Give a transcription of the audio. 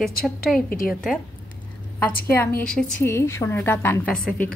ছোট্ট এই ভিডিওতে। আজকে আমি এসেছি সোনারগাঁ প্যান প্যাসিফিক।